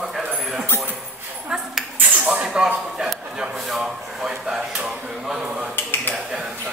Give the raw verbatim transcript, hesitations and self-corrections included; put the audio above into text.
Annak ellenére, hogy aki tart kutyát, tudja, hogy a hajtások nagyon nagy ingert jelentenek.